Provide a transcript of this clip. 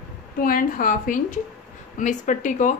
2.5 inch. हम इस पट्टी को।